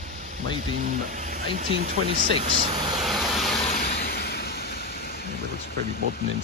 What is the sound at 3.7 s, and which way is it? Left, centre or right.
Vehicle, left.